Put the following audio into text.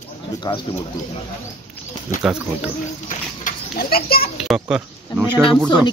विकास के मुद्दों पर। विकास के मुद्दों पर। आपका? नमस्कार कपूर साहब।